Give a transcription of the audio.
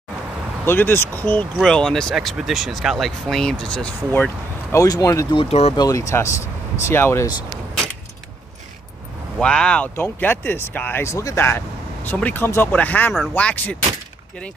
Look at this cool grill on this Expedition. It's got like flames. It says Ford. I always wanted to do a durability test. See how it is. Wow, don't get this, guys. Look at that. Somebody comes up with a hammer and whacks it. It ain't.